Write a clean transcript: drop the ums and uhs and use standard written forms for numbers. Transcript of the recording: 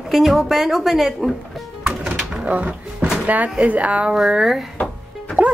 Can you open? Open it. Oh, that is our